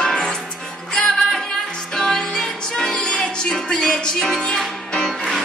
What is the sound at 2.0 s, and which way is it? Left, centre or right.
Music, centre.